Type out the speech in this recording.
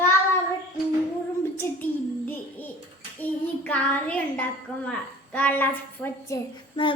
കൂറുമ്പിച്ചിട്ട് ഇത് ഈ കറി ഉണ്ടാക്കും. കളർ.